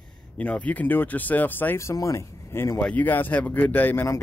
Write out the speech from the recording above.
You know, if you can do it yourself, save some money. Anyway, you guys have a good day, man. I'm